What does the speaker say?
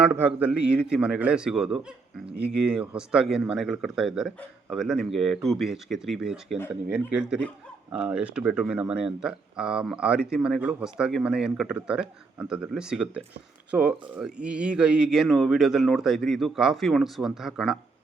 ಭಾಗದಲ್ಲಿ ಈ ರೀತಿ ಮನೆಗಳೇ ಸಿಗೋದು. ಈಗ ಹೊಸದಾಗಿ ಏನು ಮನೆಗಳು ಕಟ್ತಾ ಇದ್ದಾರೆ, ಅವೆಲ್ಲ ನಿಮಗೆ 2 BHK, 3 BHK ಅಂತ ನೀವೇನು ಕೇಳ್ತೀರಿ, ಎಷ್ಟು ಬೆಡ್ರೂಮಿನ ಮನೆ ಅಂತ, ಆ ರೀತಿ ಮನೆಗಳು ಹೊಸದಾಗಿ ಮನೆ ಏನು ಕಟ್ಟಿರ್ತಾರೆ ಅಂಥದ್ರಲ್ಲಿ ಸಿಗುತ್ತೆ. ಸೊ ಈಗೇನು ವಿಡಿಯೋದಲ್ಲಿ ನೋಡ್ತಾ ಇದ್ದೀರಿ, ಇದು ಕಾಫಿ ಒಣಗಿಸುವಂತಹ ಕಣ.